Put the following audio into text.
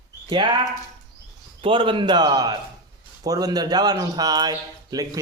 ક્યાં? પોરબંદર. પોરબંદર જવાનું થાય. લક્ષ્મી.